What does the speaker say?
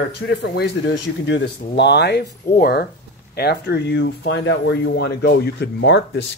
There are two different ways to do this. You can do this live, or after you find out where you want to go, you could mark this.